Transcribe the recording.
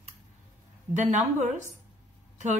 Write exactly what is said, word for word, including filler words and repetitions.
The numbers